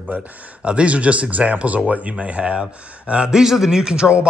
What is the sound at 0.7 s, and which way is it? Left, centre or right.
Speech, right.